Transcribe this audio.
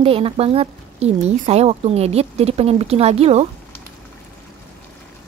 Deh, enak banget. Ini saya waktu ngedit jadi pengen bikin lagi loh.